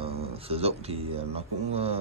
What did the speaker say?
Sử dụng thì nó cũng.